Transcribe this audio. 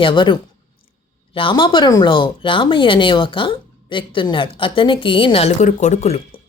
ఎవరు? రామాపురంలో రామయ్య అనే ఒక వ్యక్తి ఉన్నాడు. అతనికి నలుగురు కొడుకులు.